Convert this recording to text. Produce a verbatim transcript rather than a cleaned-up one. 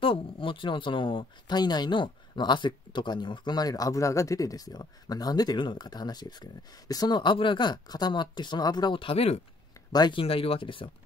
と、もちろんその体内の、まあ、汗とかにも含まれる油が出てですよ。まあ、なんで出るのかって話ですけどね。で、その油が固まって、その油を食べるばい菌がいるわけですよ。